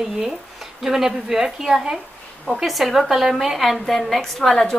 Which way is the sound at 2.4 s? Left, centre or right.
Centre.